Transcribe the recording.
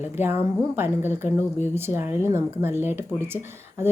ഗ്രാമ്പും പനങ്കൽക്കണ്ടും ഉപയോഗിച്ചിട്ടാണെങ്കിലും നമുക്ക് നല്ലതായിട്ട് പൊടിച്ച് അത്.